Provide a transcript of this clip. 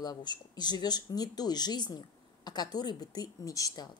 ловушку и живешь не той жизнью, о которой бы ты мечтал.